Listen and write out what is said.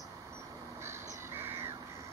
(no speech)